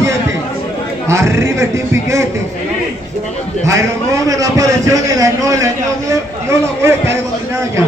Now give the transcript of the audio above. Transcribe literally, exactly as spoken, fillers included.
Siete. Arriba el Team Piquete. Jairo Gómez no apareció en el año, el año dio, dio la vuelta de Godinaya.